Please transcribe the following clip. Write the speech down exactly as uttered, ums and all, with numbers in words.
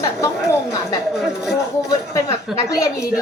แบบต้องมงอ่ะแบบกูกูเป็นแบบนักเรียนอยู่ดี